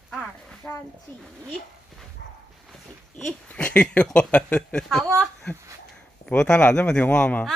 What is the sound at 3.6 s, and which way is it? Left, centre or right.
Speech, centre.